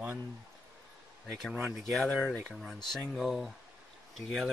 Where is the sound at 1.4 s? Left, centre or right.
Centre.